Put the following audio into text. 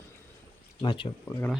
Nai chop le gana.